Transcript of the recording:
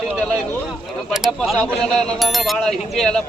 ಎಲ್ಲ ಇದು ನಮ್ಮ ಬಂಡಪ್ಪ ಸಾಬು ಎಲ್ಲ ಏನದ ಅಂದ್ರೆ ಭಾಳ ಹಿಂಗೆ ಎಲ್ಲ.